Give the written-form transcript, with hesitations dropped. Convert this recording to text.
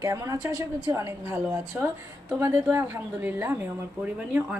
কেমন আছো? আশা করছি অনেক ভালো আছো। তোমাদের দোয়া আলহামদুলিল্লাহ আমি আমার পরিবার নিয়ে।